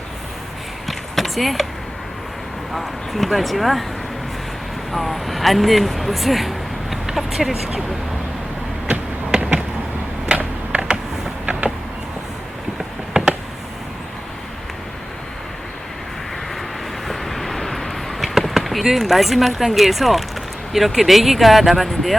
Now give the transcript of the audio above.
이제 등받이와 앉는 옷을 합체를 시키고 지금 마지막 단계에서 이렇게 4개가 남았는데요.